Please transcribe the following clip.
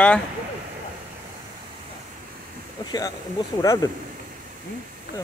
Oxe, o bolso furado, Pedro.